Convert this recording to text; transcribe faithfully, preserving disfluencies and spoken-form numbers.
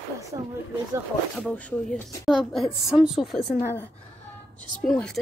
Look, there's a hot tub, I'll show you. So it's some sofas in that just been left.